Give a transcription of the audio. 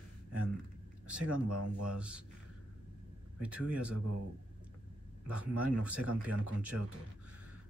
And second one was 2 years ago, Rachmaninoff Second Piano Concerto.